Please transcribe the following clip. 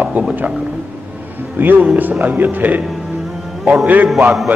को बचा कर। तो ये उनमें सलाहियत है। और एक बात मैं